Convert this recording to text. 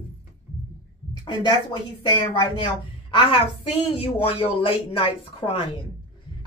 And that's what he's saying right now. I have seen you on your late nights crying.